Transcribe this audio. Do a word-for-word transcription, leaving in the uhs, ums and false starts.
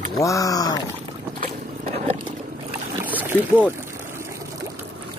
Wow. Speedboat.